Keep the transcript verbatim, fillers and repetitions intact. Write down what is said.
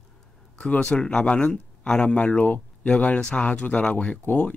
그것을 라반은 아람말로 여갈사하두다라고 했고.